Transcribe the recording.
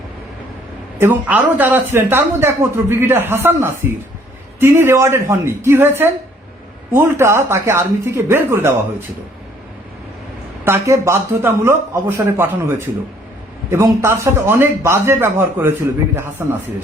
এবং আরও যারা ছিলেন তার মধ্যে একমাত্র ব্রিগেডিয়ার হাসান নাসির, তিনি রেওয়ার্ডেড হননি। কি হয়েছেন? উল্টা তাকে আর্মি থেকে বের করে দেওয়া হয়েছিল, তাকে বাধ্যতামূলক অবসরে পাঠানো হয়েছিল এবং তার সাথে অনেক বাজে ব্যবহার করেছিল ব্রিগেডিয়ার হাসান নাসিরের।